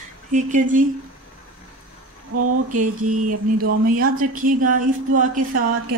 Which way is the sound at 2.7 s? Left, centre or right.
Right.